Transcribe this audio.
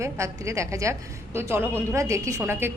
রাত্রিরে দেখা যাক। তো চলো বন্ধুরা, দেখি সোনাকে।